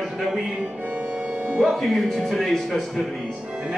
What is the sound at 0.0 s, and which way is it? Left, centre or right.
Music, centre.